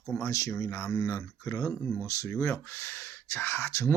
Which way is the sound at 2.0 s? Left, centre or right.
Left.